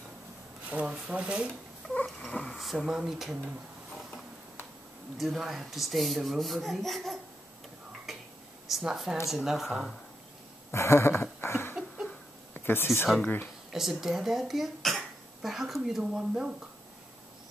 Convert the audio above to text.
Or 4 day? So mommy can do not have to stay in the room with me? Okay. It's not fast enough, huh? I guess he's hungry. Is it dad out there? But how come you don't want milk?